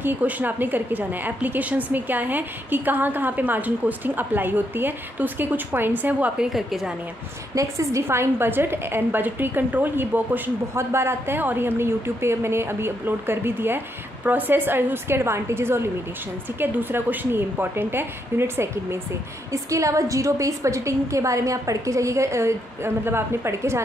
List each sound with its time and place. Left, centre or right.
0.0 s a woman's voice: right; by 6.9 s centre
7.5 s a woman's voice: right